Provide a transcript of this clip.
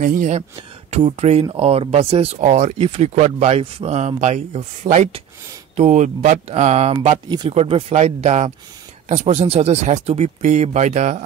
नहीं है, through train और buses और if required by flight. तो but if required by flight, the transportation charges has to be pay by the